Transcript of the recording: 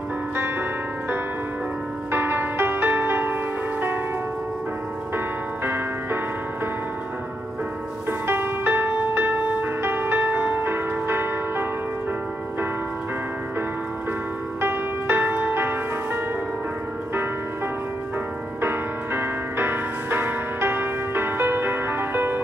(no speech)